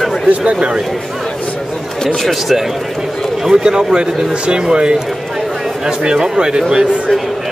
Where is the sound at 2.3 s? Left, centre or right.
Centre.